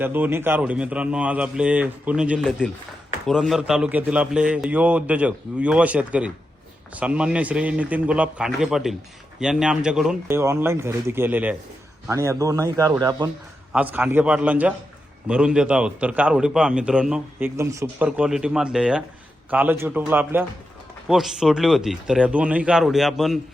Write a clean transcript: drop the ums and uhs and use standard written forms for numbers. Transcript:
त्या दोन्ही कारवडी मित्रांनो, आज आपले पुणे जिल्ह्यातील पुरंदर तालुक्यातील आपले युवा उद्योजक, युवा शेतकरी सन्मान्य श्री नितीन गुलाब खांडके पाटील यांनी आमच्याकडून हे ऑनलाईन खरेदी केलेले आहे आणि या दोनही कारवड्या आपण आज खांडके पाटलांच्या भरून देत आहोत. तर कारवडी पहा मित्रांनो, एकदम सुपर क्वालिटीमधल्या या. कालच यूट्यूबला आपल्या पोस्ट सोडली होती. तर या दोनही कारवडी आपण.